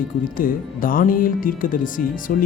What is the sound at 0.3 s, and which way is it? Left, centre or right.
Speech, left.